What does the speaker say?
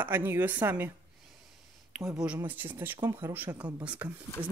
Они ее сами. Ой, боже мой, с чесночком хорошая колбаска.